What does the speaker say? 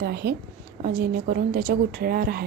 आहे, जेणेकरून त्याच्या गुठळ्या राहणार.